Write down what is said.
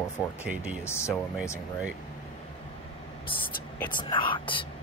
44KD is so amazing, right? Psst, it's not.